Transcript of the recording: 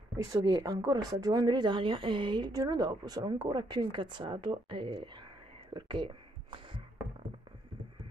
Visto che ancora sta giocando l'Italia, e il giorno dopo sono ancora più incazzato, perché.